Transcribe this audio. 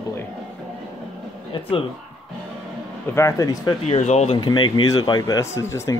The fact that he's 50 years old and can make music like this is just incredible.